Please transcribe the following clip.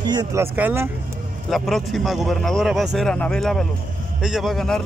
Aquí en Tlaxcala, la próxima gobernadora va a ser Anabel Ávalos. Ella va a ganar.